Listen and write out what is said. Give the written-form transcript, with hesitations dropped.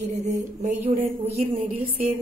மெய்யுடன் உயிர் நெடில் சேர்ந்து.